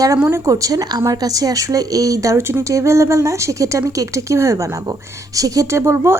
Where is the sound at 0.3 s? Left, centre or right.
Right.